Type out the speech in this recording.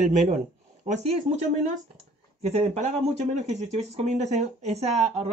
El melón. O así es mucho menos, que se empalaga mucho menos que si estuvieses comiendo esa.